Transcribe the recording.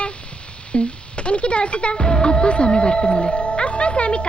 എനിക്ക് ദോശ താ. അപ്പസ്വാമി വരട്ടെ മോളെ. അപ്പസ്വാമി.